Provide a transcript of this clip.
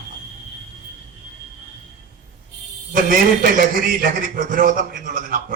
ഇത് നേരിട്ട് ലഹരി പ്രതിരോധം എന്നുള്ളതിനപ്പുറം.